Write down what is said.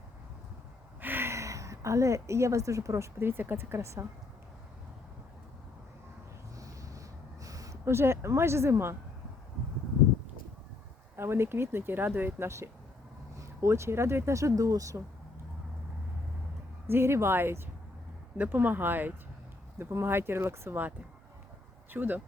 Але я вас дуже прошу, подивіться, яка це краса. Уже майже зима. А вони квітнуть і радують наші очі, радують нашу душу, зігрівають, допомагають релаксувати. Чудо!